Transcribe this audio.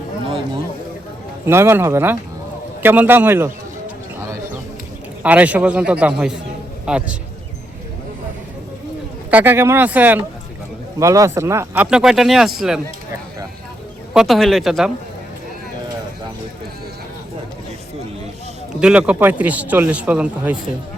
9 মণ। 9 মণ হবে না? কেমন দাম হইল? 250। 250 পর্যন্ত দাম হয়েছে। আচ্ছা কাকা কেমন আছেন? ভালো আছেন না? আপনি কয়টা নিয়ে আসলেন? একটা। কত হইলো এটা দাম? 2 লক্ষ 35-40 পর্যন্ত হয়েছে।